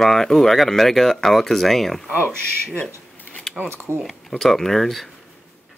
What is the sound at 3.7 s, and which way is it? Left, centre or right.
Speech, right.